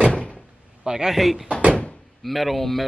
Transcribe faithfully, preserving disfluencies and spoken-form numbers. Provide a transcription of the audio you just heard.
Like, I hate metal on metal.